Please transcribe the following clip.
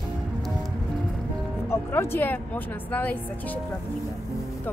W ogrodzie można znaleźć zacisze prawdziwe. To